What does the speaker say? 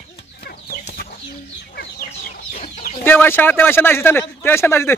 Te waisa, te waisa naisi thani, te waisa naisi de.